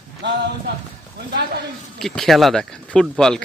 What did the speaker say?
কি খেলা দেখেন, ফুটবল।